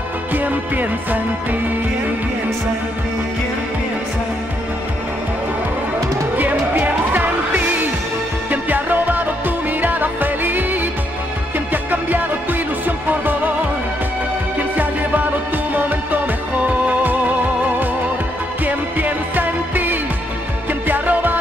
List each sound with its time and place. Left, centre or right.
0.3 s music: right
6.3 s music: right
16.8 s music: right
18.7 s music: right